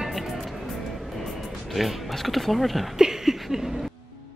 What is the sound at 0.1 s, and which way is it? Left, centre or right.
Music, centre.